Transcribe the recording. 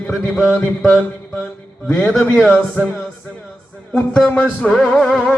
പ്രതിപാദിപ്പാൻ വേദവ്യാസൻ ഉത്തമ.